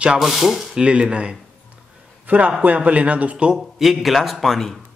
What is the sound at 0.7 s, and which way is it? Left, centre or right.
Speech, centre.